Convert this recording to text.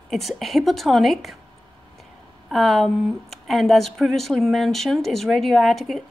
It's hypotonic, and as previously mentioned, is radioactive.